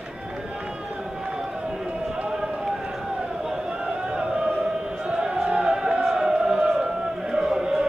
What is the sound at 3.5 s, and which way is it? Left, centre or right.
Chant, centre.